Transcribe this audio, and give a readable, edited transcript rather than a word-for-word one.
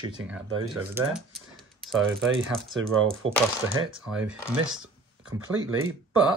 Shooting at those over there. So they have to roll 4+ to hit. I missed completely, but